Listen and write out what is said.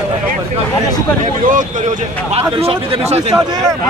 વિરોધ કર્યો છે. વાત કરીશું આપની તેમની સાથે.